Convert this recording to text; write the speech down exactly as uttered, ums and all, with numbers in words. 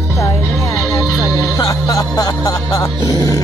Tutaj, nie, nie chcę jeść.